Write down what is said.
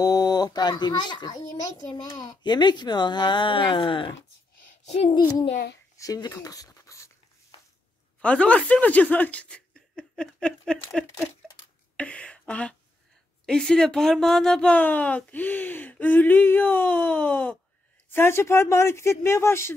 Oh, ben demiştim. Hayır, yemek yeme. Yemek mi o? Ha. İlaç, ilaç. Şimdi yine. Şimdi poposuna poposuna. Fazla bastırma, canı acıdı. Aha. Esile parmağına bak. Ölüyor. Serçe parmağı hareket etmeye başladı.